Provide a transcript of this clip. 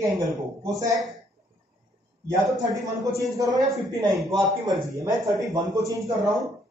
Angle को cosec, या तो 31 को चेंज कर लो या 59 को, आपकी मर्जी है। मैं 31 को चेंज कर रहा हूं।